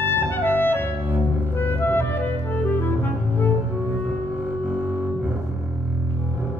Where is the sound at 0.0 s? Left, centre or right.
Left.